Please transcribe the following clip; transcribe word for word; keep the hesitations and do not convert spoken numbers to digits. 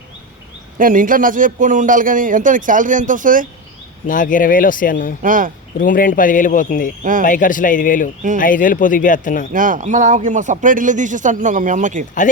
నేను ఇంట్లో నచ్చ చెప్పుకొని ఉండాలి కానీ ఎంత నీకు శాలరీ ఎంత వస్తుంది? నాకు ఇరవై వేలు వస్తాయి అన్న. ఆ, రూమ్ రెంట్ పదివేలు పోతుంది, పై ఖర్చులు ఐదు వేలు, ఐదు వేలు పొదుపు చేస్తున్నా. ఆ, మరి ఆమెకి మరి సపరేట్ ఇల్లు తీసిస్తా అంటున్నావు కదా మీ అమ్మకి. అదే.